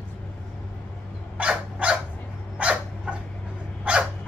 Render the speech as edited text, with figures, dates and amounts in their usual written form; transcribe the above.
(no speech)